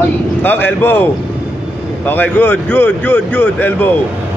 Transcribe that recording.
Oh, elbow. Okay, good, good, good, good. Elbow.